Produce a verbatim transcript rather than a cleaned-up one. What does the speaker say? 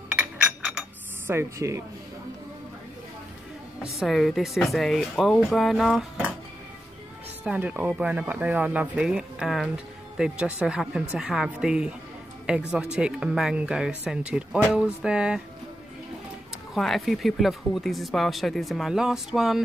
So cute. So this is a oil burner, standard oil burner, but they are lovely, and they just so happen to have the exotic mango scented oils there. Quite a few people have hauled these as well. I showed these in my last one.